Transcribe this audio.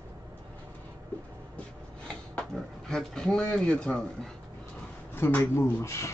All right. Had plenty of time to make moves.